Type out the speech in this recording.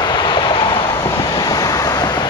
(no speech)